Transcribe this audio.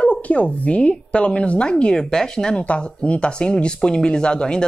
Pelo que eu vi, pelo menos na GearBest, né, não tá sendo disponibilizado ainda.